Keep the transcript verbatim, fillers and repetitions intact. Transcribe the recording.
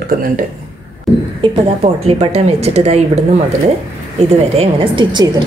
കൊടുക്കുന്നുണ്ട്. ഇപ്പോൾ ഇതാ പോട്ട്ലി ബട്ടൺ വെച്ചിട്ട് ഇതാ ഇവിടുന്ന് മുതൽ ഇതുവരെ ഇങ്ങനെ സ്റ്റിച്ച് ചെയ്തെടുക്കും.